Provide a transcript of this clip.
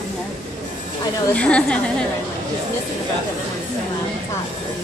I know, that's what I was telling her. I'm like, he's missing a breath at points around the top.